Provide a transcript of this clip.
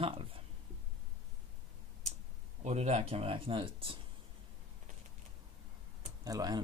Halv. Och det där kan vi räkna ut. Eller ännu